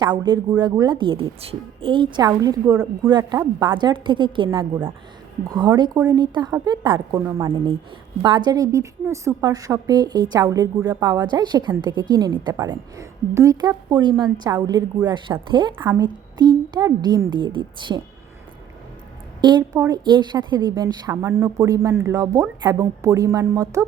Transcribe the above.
চাউলের গুঁড়াগুলা দিয়ে দিচ্ছি। এই চাউলের গুঁড়াটা বাজার থেকে কেনা গুঁড়া, ঘরে করে নিতে হবে তার কোনো মানে নেই। বাজারে বিভিন্ন সুপার শপে এই চাউলের গুঁড়া পাওয়া যায়, সেখান থেকে কিনে নিতে পারেন। 2 কাপ পরিমাণ চাউলের গুঁড়ার সাথে আমি 3টা ডিম দিয়ে দিচ্ছি। এরপর এর সাথে দিবেন সামান্য পরিমাণ লবণ এবং পরিমাণ মতো।